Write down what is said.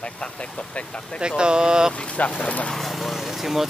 Tek tak tek tok tek tak tek tok. Tek tok. Zigzag teman, nggak boleh.